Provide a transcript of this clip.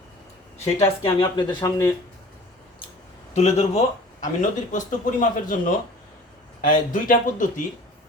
সেটা আজকে আমি আপনাদের সামনে তুলে ধরবো। আমি নদীর প্রস্থ পরিমাপের জন্য দুইটা পদ্ধতি।